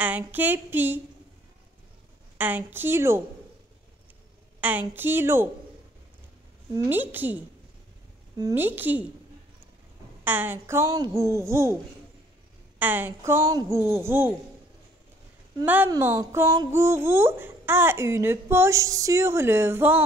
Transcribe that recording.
Un képi. Un kilo. Un kilo. Mickey. Mickey. Un kangourou. Un kangourou. Maman kangourou a une poche sur le ventre.